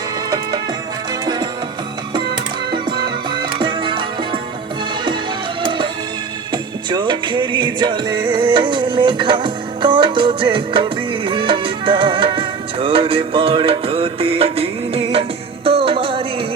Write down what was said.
চোখেরই জলে লেখা কত যে কবিতা, ঝরে পড়ে প্রতিদিনই তোমারই।